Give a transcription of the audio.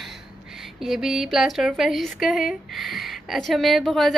ये भी plaster of Paris का है। अच्छा, मैं बहुत।